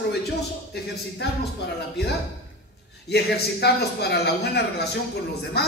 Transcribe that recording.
Provechoso ejercitarnos para la piedad y ejercitarnos para la buena relación con los demás.